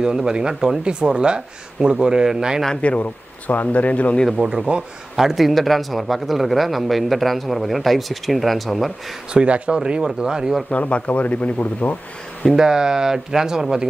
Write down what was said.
இது வந்து பார்த்திங்கன்னா 24ல் உங்களுக்கு ஒரு 9 ஆம்பியர் வரும். ஸோ அந்த ரேஞ்சில் வந்து இதை போட்டிருக்கோம். அடுத்து இந்த டிரான்ஸ்ஃபார்மர் பக்கத்தில் இருக்கிற நம்ம இந்த டிரான்ஸ்ஃபார்மர் பார்த்திங்கன்னா type 16 transformer. So இது ஆக்சுவலாக ஒரு ரீஒர்க் தான். ரீஒர்க்னாலும் பக்காவாக ரெடி பண்ணி கொடுத்துட்டோம். இந்த டிரான்ஸ்ஃபார்மர் பார்த்திங்கன்னா.